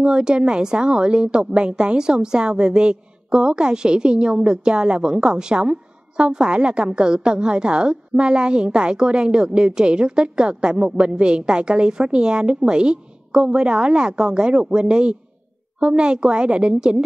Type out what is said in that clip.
Người trên mạng xã hội liên tục bàn tán xôn xao về việc cố ca sĩ Phi Nhung được cho là vẫn còn sống, không phải là cầm cự tầng hơi thở, mà là hiện tại cô đang được điều trị rất tích cực tại một bệnh viện tại California, nước Mỹ, cùng với đó là con gái ruột Wendy. Hôm nay cô ấy đã đính chính.